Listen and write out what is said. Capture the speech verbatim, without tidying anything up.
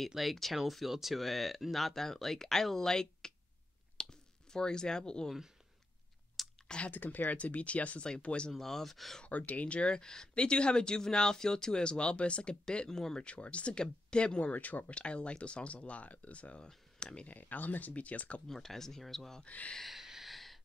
Like channel feel to it. Not that like I like, for example, well, I have to compare it to B T S's like Boys in Love or Danger. They do have a juvenile feel to it as well, but it's like a bit more mature, just like a bit more mature, which I like those songs a lot. So, I mean, hey, I'll mention B T S a couple more times in here as well.